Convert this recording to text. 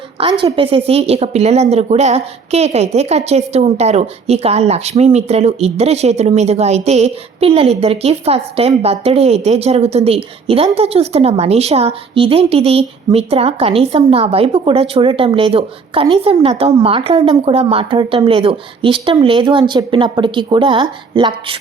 అని చెప్పేసేసి ఇక పిల్లలందరూ కూడా కేక్ అయితే కట్ చేస్తూ ఉంటారు. ఇక లక్ష్మీ మిత్రలు ఇద్దరు చేతుల మీదుగా అయితే పిల్లలిద్దరికీ first time birthday అయితే జరుగుతుంది. ఇదంతా చూస్తున్న మనీషా, ఇదేంటిది, మిత్ర కనీసం నా వైపు కూడా చూడటం లేదు, కనీసం నాతో మాట్లాడడం కూడా మాట్లాడటం లేదు, ఇష్టం లేదు అని చెప్పినప్పటికీ కూడా.